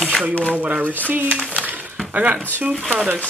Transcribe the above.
Show you all what I received. I got two products.